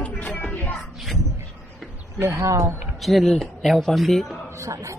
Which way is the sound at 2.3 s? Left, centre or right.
Right.